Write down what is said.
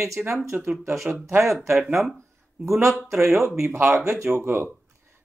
ছিলাম চতুর্দশ অধ্যায়, অধ্যায়ের নাম গুণত্রয় বিভাগ যোগ।